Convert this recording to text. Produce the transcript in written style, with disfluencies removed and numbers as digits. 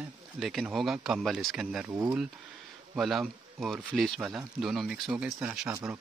लेकिन होगा कंबल इसके अंदर वूल वाला और फ्लीस वाला दोनों मिक्स होगा। इस तरह शापरों।